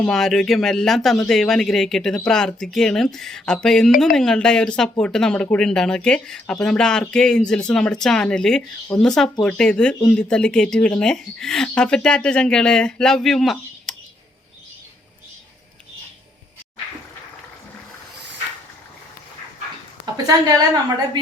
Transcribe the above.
ആരോഗ്യം എല്ലാം തന്ന് ദൈവം അനുഗ്രഹിക്കട്ടെ എന്ന് പ്രാർത്ഥിക്കുകയാണ്. അപ്പോൾ എന്നും നിങ്ങളുടെ ഒരു സപ്പോർട്ട് നമ്മുടെ കൂടെ ഉണ്ടാണ്. ഓക്കെ, അപ്പോൾ നമ്മുടെ RK Angeles നമ്മുടെ ചാനൽ ഒന്ന് സപ്പോർട്ട് ചെയ്ത് ഉന്തിത്തള്ളി കയറ്റി വിടണേ. അപ്പോൾ ടാറ്റ ചങ്കളെ, ലവ് you ഉമ്മ. അപ്പൊ ചങ്കളെ, നമ്മുടെ